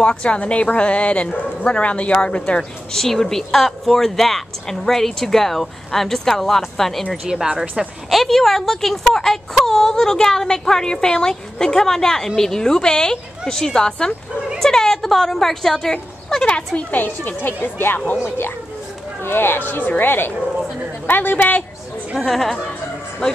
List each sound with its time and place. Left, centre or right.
0.0 s speech: left
2.9 s a woman's voice: centre
16.9 s speech: left
19.2 s speech: left
22.1 s speech: centre